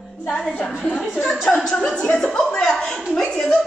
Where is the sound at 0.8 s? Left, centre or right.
Centre.